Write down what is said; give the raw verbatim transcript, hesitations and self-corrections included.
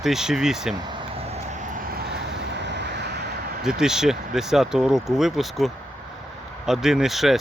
дві тисячі вісім, дві тисячі десятого року випуску, один і шість.